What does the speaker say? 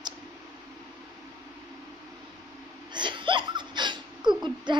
Kukuta.